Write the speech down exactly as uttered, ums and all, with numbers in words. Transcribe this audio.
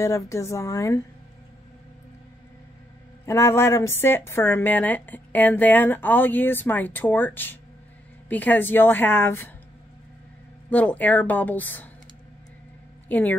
Bit of design. And I let them sit for a minute, and then I'll use my torch because you'll have little air bubbles in your